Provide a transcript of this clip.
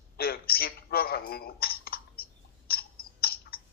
เลขติดว่าหั่น